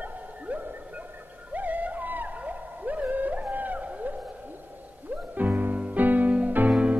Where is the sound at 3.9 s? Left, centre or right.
Right.